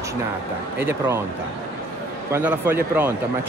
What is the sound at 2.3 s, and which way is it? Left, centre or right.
Speech, centre.